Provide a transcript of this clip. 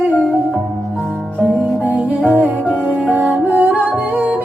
그대에게 아무런.